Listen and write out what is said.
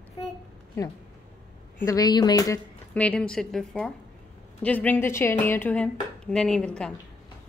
Sit. No. The way you made him sit before. Just bring the chair near to him, then he will come.